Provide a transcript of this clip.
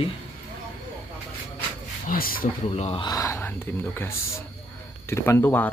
Astagfirullahaladzim tuh guys. Di depan tuh warung.